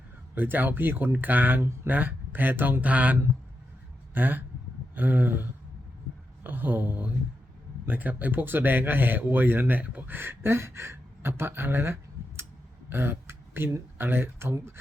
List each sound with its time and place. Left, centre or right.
0.3 s speech: right